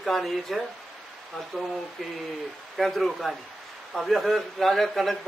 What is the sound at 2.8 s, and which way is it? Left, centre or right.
A man's voice, centre.